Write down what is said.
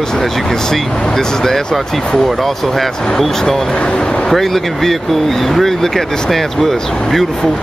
As you can see, this is the SRT4. It also has some boost on it. Great looking vehicle. You really look at the stance wheel, it's beautiful.